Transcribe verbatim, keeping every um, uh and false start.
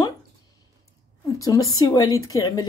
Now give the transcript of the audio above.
نتوما السي وليد كيعمل.